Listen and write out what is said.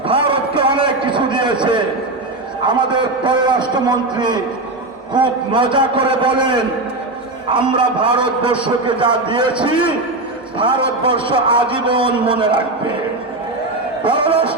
ভারতকে অনেক কিছু দিয়েছে। আমাদের পররাষ্ট্রমন্ত্রী খুব মজা করে বলেন, আমরা ভারতবর্ষকে যা দিয়েছি ভারতবর্ষ আজীবন মনে রাখবে। পররাষ্ট্র।